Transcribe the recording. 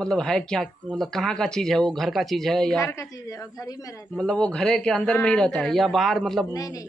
मतलब है क्या, मतलब कहाँ का चीज़ है वो? घर का चीज़ है या घर का चीज़ है, वो घर ही में रहता है। मतलब वो घरे के अंदर में ही रहता है या बाहर? मतलब नहीं।